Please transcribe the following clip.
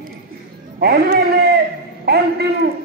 हजुरहरूले अन्तिम।